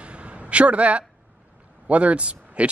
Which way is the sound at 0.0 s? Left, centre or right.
Right.